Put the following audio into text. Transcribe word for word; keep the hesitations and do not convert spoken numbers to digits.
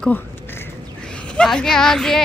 को आगे आगे।